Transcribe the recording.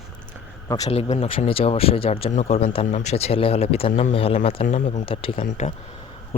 নকশা লিখবেন। নকশার নিচে অবশ্যই যার জন্য করবেন তার নাম, সে ছেলে হলে পিতার নাম, মেয়ে হলে মাতার নাম এবং তার ঠিকানাটা।